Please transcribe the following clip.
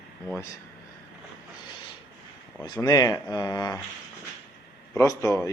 Ось. Ось вони просто.